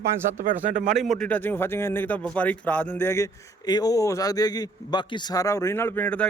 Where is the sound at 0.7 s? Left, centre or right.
Right.